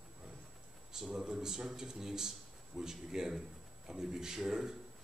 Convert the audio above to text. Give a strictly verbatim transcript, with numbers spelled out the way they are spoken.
Right? So there may be certain techniques which, again, are maybe shared.